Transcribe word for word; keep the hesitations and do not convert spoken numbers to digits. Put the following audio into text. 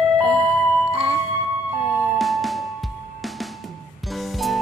(no speech)